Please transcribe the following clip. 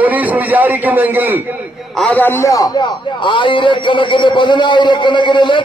Police വിചാരിക്കുന്നെങ്കിൽ അതല്ല, ആയിരക്കണക്കിന് പതിനായിരക്കണക്കിന്.